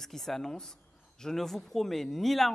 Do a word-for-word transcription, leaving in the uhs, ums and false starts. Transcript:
Qui s'annonce, je ne vous promets ni la